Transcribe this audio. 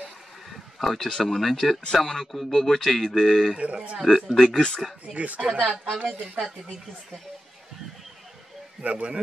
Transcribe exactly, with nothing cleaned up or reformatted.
Au ce să mănânce. Seamănă cu boboceii de, de, de gâscă. De gâscă, da. Da, aveți dreptate, de gâscă. Da, bun.